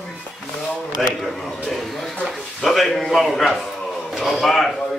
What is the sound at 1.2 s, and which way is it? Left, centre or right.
Speech, centre.